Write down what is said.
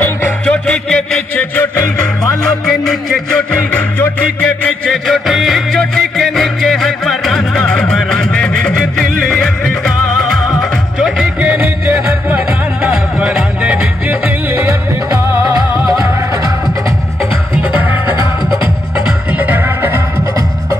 चोटी के पीछे चोटी, बालों के नीचे चोटी, चोटी के पीछे चोटी, चोटी के नीचे है परांदा, परांदे विच दिल अटका। चोटी के नीचे है परांदा, परांदे विच दिल अटका।